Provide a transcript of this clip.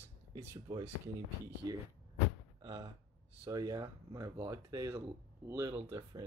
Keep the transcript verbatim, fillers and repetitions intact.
It's your boy Skinny Pete here. Uh, so yeah, my vlog today is a little different.